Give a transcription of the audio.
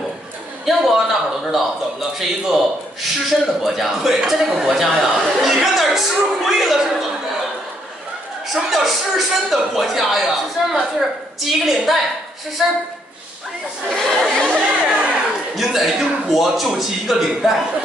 英国大伙儿都知道，怎么了？是一个湿身的国家。对，在这个国家呀，你跟那儿吃亏了是怎么着呀？什么叫湿身的国家呀？湿身嘛，就是系一个领带，湿身。您在英国就系一个领带。